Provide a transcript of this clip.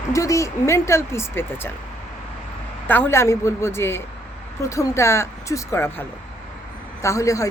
যদি mental peace পেতে চান, তাহলে আমি বলবো যে প্রথমটা চুজ করা ভালো। তাহলে।